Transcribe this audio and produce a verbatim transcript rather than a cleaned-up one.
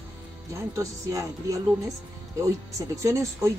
Ya, entonces ya el día lunes, hoy selecciones, hoy.